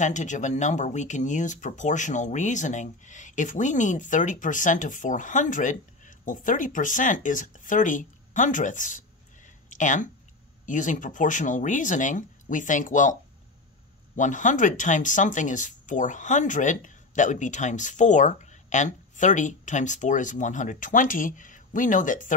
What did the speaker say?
Percentage of a number, we can use proportional reasoning. If we need 30% of 400, well, 30% is 30 hundredths. And using proportional reasoning, we think, well, 100 times something is 400, that would be times 4, and 30 times 4 is 120. We know that